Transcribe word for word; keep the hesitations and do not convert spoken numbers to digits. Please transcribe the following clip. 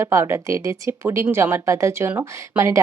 Powder দিয়ে দিচ্ছি pudding জমাট বাঁধার জন্য, মানে।